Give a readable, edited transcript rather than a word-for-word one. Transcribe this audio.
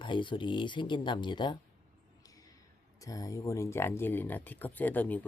바이솔이 생긴답니다. 자, 이거는 이제 안젤리나 D컵 세덤이고.